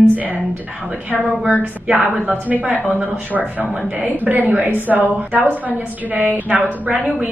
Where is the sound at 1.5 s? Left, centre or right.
Right.